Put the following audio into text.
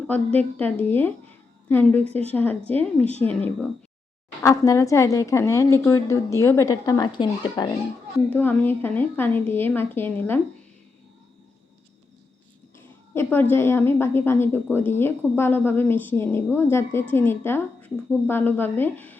অর্ধেকটা দিয়ে হ্যান্ড উইক্সের সাহায্যে মিশিয়ে নিব। আপনারা চাইলে এখানে লিকুইড দুধ দিয়েও ব্যাটারটা মাখিয়ে নিতে পারেন, কিন্তু আমি এখানে পানি দিয়ে মাখিয়ে নিলাম। এ পর্যায়ে আমি বাকি পানিটুকু দিয়ে খুব ভালোভাবে মিশিয়ে নিব, যাতে চিনিটা খুব ভালোভাবে।